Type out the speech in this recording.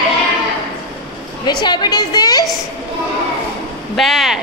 Which habit is this? Bad.